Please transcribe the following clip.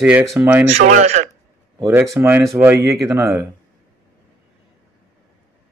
X minus 16 sir. और x minus Y ये कितना है?